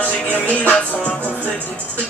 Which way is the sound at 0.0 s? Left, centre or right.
Left.